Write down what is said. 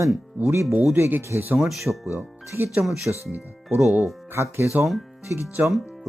우리 모두에게 개성을 주셨고요. 특이점을 주셨습니다. 고로 각 개성, 특이점,